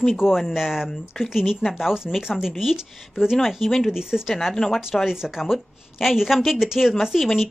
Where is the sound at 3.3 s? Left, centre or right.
Centre.